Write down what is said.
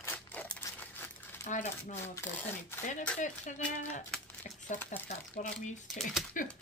I don't know if there's any benefit to that, except that that's what I'm used to.